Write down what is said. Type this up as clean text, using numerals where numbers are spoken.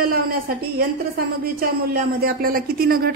लावण्यासाठी यंत्रसामग्रीच्या मूल्यामध्ये आपल्याला किती न घट